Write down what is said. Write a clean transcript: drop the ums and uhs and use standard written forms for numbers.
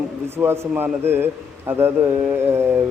விசுவாசமானது அதாவது.